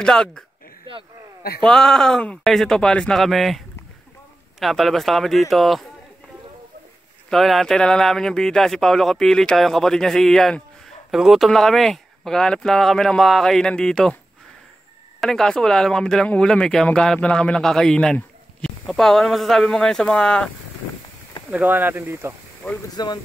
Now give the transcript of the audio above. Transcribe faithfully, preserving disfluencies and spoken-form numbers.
Dag. Wow! Guys, ito, paalis na kami. Yan, palabas na kami dito. Ito, inaantay na lang namin yung bida, si Paolo Capili, tsaka yung kapatid niya si Ian. Nagugutom na kami. Maghahanap na lang kami ng makakainan dito. Anong kaso, wala naman kami dalang ulam eh, kaya maghahanap na lang kami ng kakainan. Papa, ano masasabi mo ngayon sa mga nagawa natin dito? All goods naman.